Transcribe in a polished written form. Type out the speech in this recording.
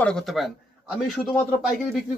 Order করতে পারেন। আমি শুধুমাত্র পাইকারি বিক্রি।